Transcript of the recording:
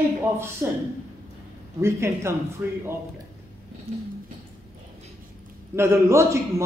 Of sin, we can come free of that. Now the logic